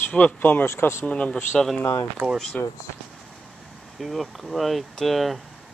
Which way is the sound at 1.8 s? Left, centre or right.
Left.